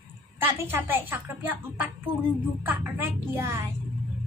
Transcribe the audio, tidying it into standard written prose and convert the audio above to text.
Tapi sampai subscribe-nya 40 juta rek guys.